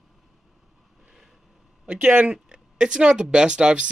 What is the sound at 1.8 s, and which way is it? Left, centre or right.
Speech, right.